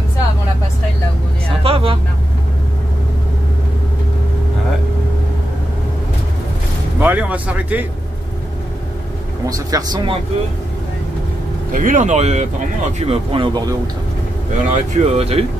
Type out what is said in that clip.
Comme ça, avant la passerelle, là où on est. Sympa à voir. Ouais. Bon allez, on va s'arrêter. Commence à faire sombre un peu. T'as vu là, on aurait, apparemment on aurait pu, mais après on est au bord de route là. Et on aurait pu, t'as vu?